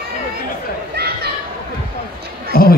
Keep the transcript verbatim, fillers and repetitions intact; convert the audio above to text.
Oh.